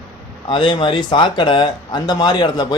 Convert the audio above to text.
அதே மாதிரி சாக்கடை அந்த மாதிரி இடத்துல போய்.